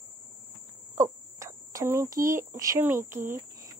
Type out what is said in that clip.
Oh, Tamiki, Chimiki.